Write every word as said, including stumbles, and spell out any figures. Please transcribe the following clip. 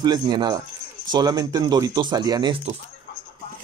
Ni a nada. Solamente en Doritos salían estos.